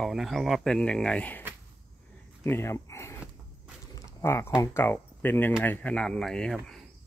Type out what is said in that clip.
นะครับว่าเป็นยังไง นี่ครับ ว่าของเก่าเป็นยังไงขนาดไหนครับ